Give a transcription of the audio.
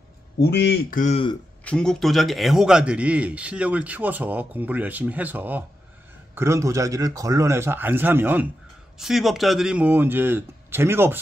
우리 그 중국 도자기 애호가들이 실력을 키워서 공부를 열심히 해서 그런 도자기를 걸러내서 안 사면 수입업자들이 뭐 이제 재미가